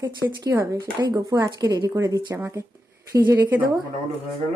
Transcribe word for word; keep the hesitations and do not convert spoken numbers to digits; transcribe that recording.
ছেচকি হবে, সেটাই গপু আজকে রেডি করে দিচ্ছে আমাকে। ফ্রিজে রেখে দেবো। মোটামুটি হয়ে গেল।